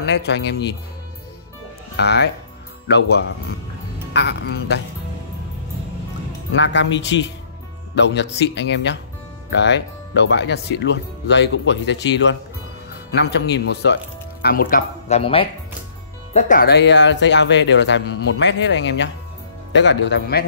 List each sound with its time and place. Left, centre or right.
0.0 s speech: left
2.0 s speech: left
4.1 s speech: left
6.5 s speech: left